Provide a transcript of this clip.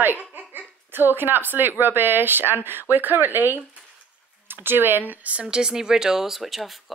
Like, talking absolute rubbish, and we're currently doing some Disney riddles, which I've got.